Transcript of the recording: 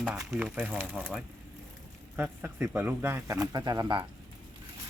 บากคุโยไปห่อไว้ ก็สัก10 กว่าลูกได้แต่มันก็จะลำบาก